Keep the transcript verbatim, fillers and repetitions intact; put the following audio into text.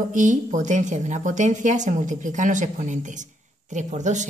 Y potencia de una potencia se multiplican los exponentes. tres por dos,